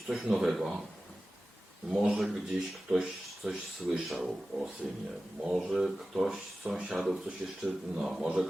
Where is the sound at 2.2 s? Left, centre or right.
Centre.